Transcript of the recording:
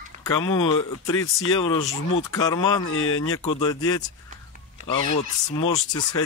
Кому 30 евро жмут карман и некуда деть, а вот сможете сходить.